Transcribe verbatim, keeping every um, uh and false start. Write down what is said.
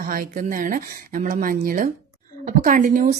സഹായിക്കുന്നതാണ് നമ്മളെ മഞ്ഞൾ. അപ്പോൾ കണ്ടിന്യൂസ്.